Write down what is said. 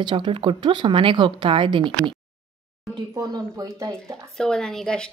Chocolate ಕೊಟ್ಟರು. So ಮನೆಗೆ ಹೋಗ್ತಾ ಇದ್ದೀನಿ. ಡಿಪೋನೊಂದು ಬೈತಾ ಇದ್ದ. ಸೊ ನಾನೀಗ.